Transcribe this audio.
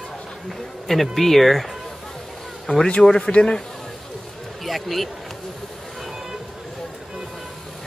And a beer. And what did you order for dinner? Yak meat.